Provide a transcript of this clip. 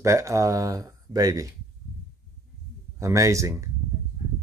Baby. Amazing.